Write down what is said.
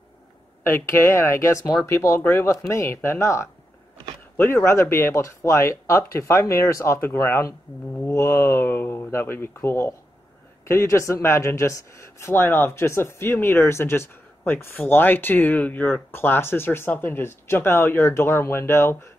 Okay, and I guess more people agree with me than not. Would you rather be able to fly up to 5 meters off the ground? Whoa, that would be cool. Can you just imagine just flying off just a few meters and just like fly to your classes or something? Just jump out your dorm window.